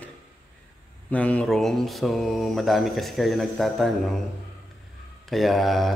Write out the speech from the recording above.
Ng room. So madami kasi kayo nagtatanong. Kaya